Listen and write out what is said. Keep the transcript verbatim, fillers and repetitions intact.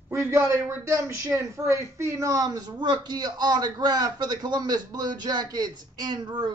We've got a redemption for a Phenoms rookie autograph for the Columbus Blue Jackets, Andrew.